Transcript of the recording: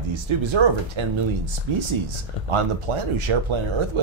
Stupice. There are over 10 million species on the planet who share planet Earth with.